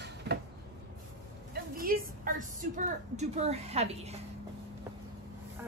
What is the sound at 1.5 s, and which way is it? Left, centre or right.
A woman's voice, right.